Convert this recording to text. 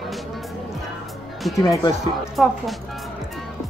Tutti miei questi. Poco.